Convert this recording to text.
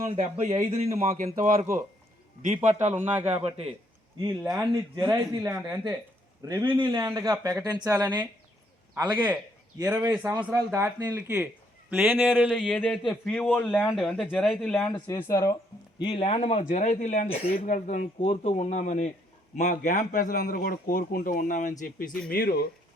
75 నుండి మాకు ఇంతవరకు డీ పట్టాలు ఉన్నాయి కాబట్టి ఈ ల్యాండ్ని జిరాయితీ ల్యాండ్ అంటే రెవెన్యూ ల్యాండ్గా ప్రకటించాలని, అలాగే 20 సంవత్సరాలు దాటిన ప్లేన్ ఏరియాలో ఏదైతే ఫీవోల్ ల్యాండ్ అంటే జిరాయితీ ల్యాండ్ చేశారో ఈ ల్యాండ్ మాకు జిరాయితీ ల్యాండ్ చేయగలుగుతామని కోరుతూ ఉన్నామని మా గ్రామ ప్రజలందరూ కూడా కోరుకుంటూ ఉన్నామని చెప్పేసి మీరు.